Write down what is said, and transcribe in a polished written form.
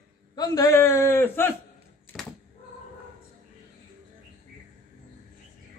कंधे सस।